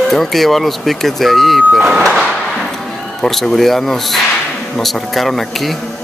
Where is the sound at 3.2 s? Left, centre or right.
Centre.